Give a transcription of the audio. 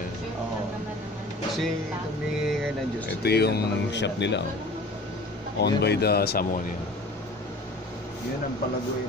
Oo. Kasi tumingin kayo ng Diyos. Ito yung shop nila. Oh. Owned by the Samonia. Yun ang palaguin.